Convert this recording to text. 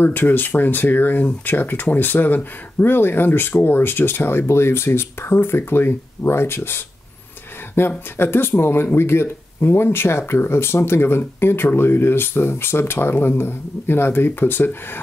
To his friends here in chapter 27 really underscores just how he believes he's perfectly righteous. Now, at this moment, we get one chapter of something of an interlude, as the subtitle in the NIV puts it,